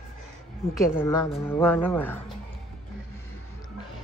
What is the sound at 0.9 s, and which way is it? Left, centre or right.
Speech, centre.